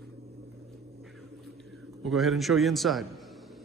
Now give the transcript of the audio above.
We'll go ahead and show you inside.